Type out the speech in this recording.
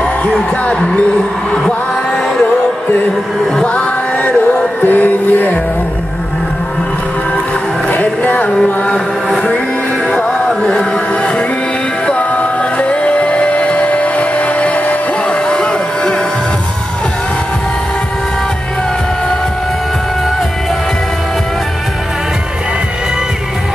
You got me wide open, yeah. And now I'm free falling, free falling.